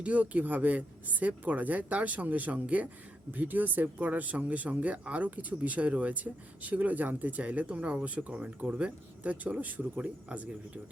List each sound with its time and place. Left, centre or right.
0.0 s speech: right